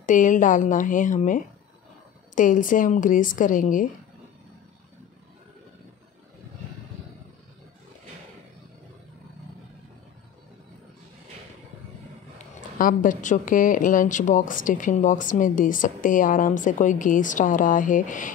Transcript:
तेल डालना है हमें, तेल से हम ग्रीस करेंगे। आप बच्चों के lunch box, tiffin box में दे सकते हैं आराम से। कोई गेस्ट आ रहा है।